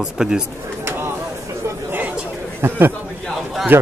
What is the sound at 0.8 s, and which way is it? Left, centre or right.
Bird, right.